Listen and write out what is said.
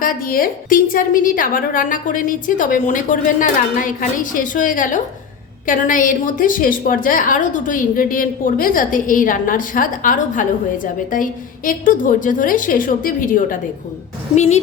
দিয়ে 3-4 মিনিট আবারও রান্না করে নিচ্ছি। তবে মনে করবেন না রান্না এখানেই শেষ হয়ে গেল, কেননা এর মধ্যে শেষ পর্যায়ে আরও দুটো ইনগ্রেডিয়েন্ট পড়বে যাতে এই রান্নার স্বাদ আরও ভালো হয়ে যাবে। তাই একটু ধৈর্য ধরে শেষ অবধি ভিডিওটা দেখুন। মিনিট